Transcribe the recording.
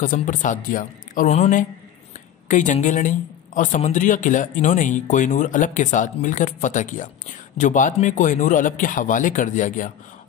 कसम पर साथ दिया और उन्होंने कई जंगें लड़ी और समुद्री किला इन्होंने ही कोहिनूर अलप के साथ मिलकर फतह किया, जो बाद में कोहिनूर अलप के हवाले कर दिया गया।